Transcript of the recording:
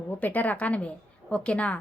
నువ్వు పెట్టే రకానివే, ఓకేనా?